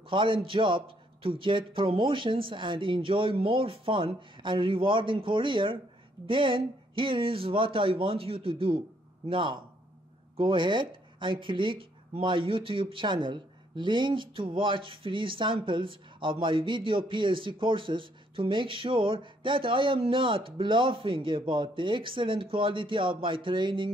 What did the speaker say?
Current job to get promotions and enjoy more fun and rewarding career, then here is what I want you to do now. Go ahead and click my YouTube channel link to watch free samples of my video PLC courses to make sure that I am not bluffing about the excellent quality of my training.